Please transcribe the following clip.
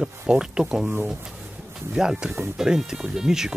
Rapporto con gli altri, con i parenti, con gli amici, con